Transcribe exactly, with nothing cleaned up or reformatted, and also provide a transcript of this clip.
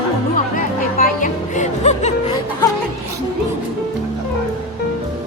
ลวกด้วยไข่ปลาเอียง